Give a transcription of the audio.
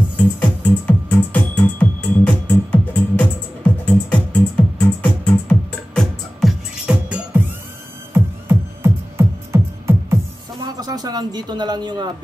So mga kasounds, hanggang dito na lang yung